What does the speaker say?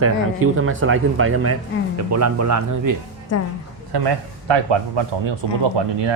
แต่หางคิ้วใช่ไหมสไลด์ขึ้นไปใช่ไหม อืม แต่โบราณโบราณใช่ไหมพี่ จ้ะ ใช่ไหมใต้ขวัญประมาณ2 นิ้วสมมติว่าขวัญอยู่นี้นะ